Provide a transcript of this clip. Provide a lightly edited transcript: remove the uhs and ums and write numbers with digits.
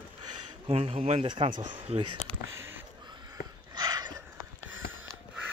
Un buen descanso, Luis.